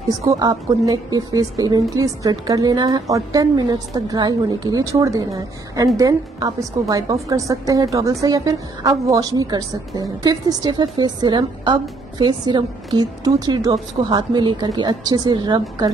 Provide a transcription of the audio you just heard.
इसको आपको नेक पे, फेस पे इवेंटली स्प्रेड कर लेना है और 10 मिनट्स तक ड्राई होने के लिए छोड़ देना है। एंड then आप इसको वाइप ऑफ कर सकते हैं टॉवल से या फिर आप वॉश भी कर सकते हैं। फिफ्थ स्टेप है फेस सीरम। अब फेस सीरम की 2-3 ड्रॉप्स को हाथ में लेकर के अच्छे से रब कर।